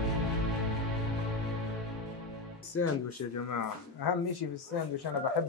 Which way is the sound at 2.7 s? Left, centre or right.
Left.